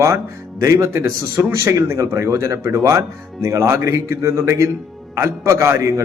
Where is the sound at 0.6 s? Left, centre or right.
Right.